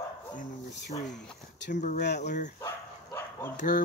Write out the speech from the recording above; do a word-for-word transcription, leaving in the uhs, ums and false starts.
And number three, a timber rattler, a Gerber.